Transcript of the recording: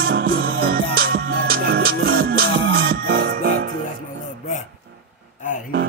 Give her a dollar. Matter of fact, your little bro, I got his back too. That's my little bro. All right, here.